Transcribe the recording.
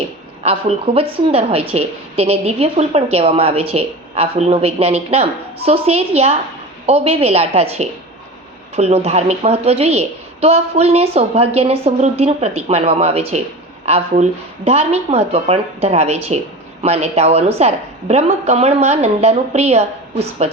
આ ફૂલ ખૂબ જ સુંદર હોય છે. તેને દિવ્ય ફૂલ પણ કહેવામાં આવે છે. આ ફૂલનું વૈજ્ઞાનિક નામ સોસેરિયા ઓબેવેલાટા છે. ફૂલનું ધાર્મિક મહત્વ જોઈએ તો આ ફૂલને સૌભાગ્ય અને સમૃદ્ધિનું પ્રતીક માનવામાં આવે છે. આ ફૂલ ધાર્મિક મહત્વ પણ ધરાવે છે. માન્યતાઓ અનુસાર બ્રહ્મકમળમાં નંદાનું પ્રિય પુષ્પ.